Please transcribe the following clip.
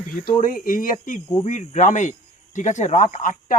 ভেতরে এই একটি গভীর গ্রামে, ঠিক আছে, রাত 8টা।